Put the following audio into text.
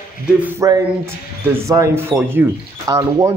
Different design for you. And one.